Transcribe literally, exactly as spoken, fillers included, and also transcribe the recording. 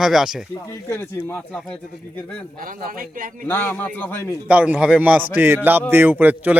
ভাবে আসে। কি কি করেছি? মাছ লাফাইছে তো কি করবেন? না, মাছ লাফাইনি। দারুণভাবে মাছটি লাফ দিয়ে উপরে চলে।